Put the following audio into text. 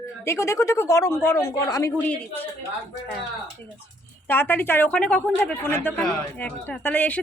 দেখো দেখো দেখো, গরম গরম গরম, আমি ঘুরিয়ে দিচ্ছি। হ্যাঁ ঠিক আছে, তাড়াতাড়ি। তাহলে ওখানে কখন যাবে ফোনের দোকানে? একটা। তাহলে এসে।